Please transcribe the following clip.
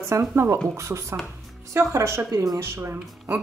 Уксуса. Все хорошо перемешиваем.